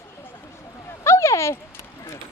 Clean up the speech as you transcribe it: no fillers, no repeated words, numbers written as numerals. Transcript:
Oh yeah.